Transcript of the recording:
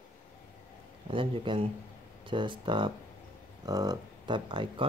And then you can just tap icon.